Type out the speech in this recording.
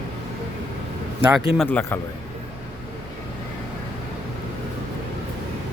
આ કિંમત લખાલો.